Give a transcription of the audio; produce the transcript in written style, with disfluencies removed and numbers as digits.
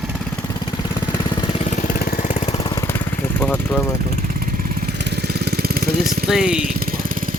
हे पहा टोमॅटो कसं दिसतंय.